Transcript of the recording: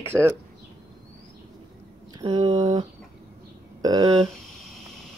It.